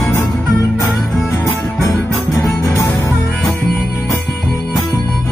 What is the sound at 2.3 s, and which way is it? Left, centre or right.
Music, left.